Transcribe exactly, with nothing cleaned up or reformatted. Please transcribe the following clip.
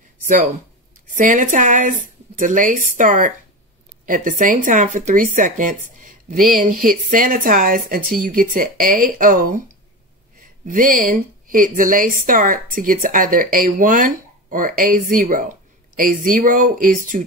So sanitize, delay start at the same time for three seconds, then hit sanitize until you get to A O, then hit delay start to get to either A one or A zero. A zero is to